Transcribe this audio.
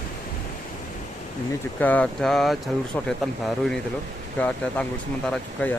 Ini juga ada jalur sodetan baru ini dulur. Juga ada tanggul sementara juga ya.